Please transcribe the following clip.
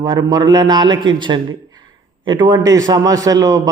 వారి మొరలను ఆలకించండి. ఎటువంటి సమస్యలు